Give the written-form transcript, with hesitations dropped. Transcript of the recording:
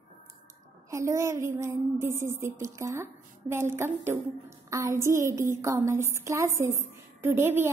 Hello everyone, this is Deepika. Welcome to RGAD Commerce classes. Today we